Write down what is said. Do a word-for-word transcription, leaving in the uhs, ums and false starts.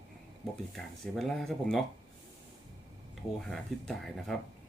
บ่เป็นการเสียเวลาครับผมเนาะ โทรหาพี่ต่ายนะครับ